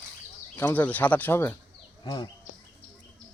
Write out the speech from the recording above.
কেমন চলছে? 700-800 হবে? হ্যাঁ।